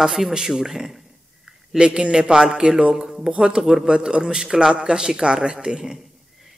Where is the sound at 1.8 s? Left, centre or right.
Right.